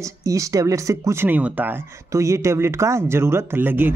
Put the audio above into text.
इस टैबलेट से कुछ नहीं होता है, तो ये टैबलेट का ज़रूरत लगेगा।